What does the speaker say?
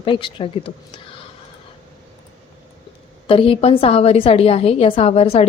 Extra घेतो. तर ही पण सहावारी साडी आहे. या सहावार साडी.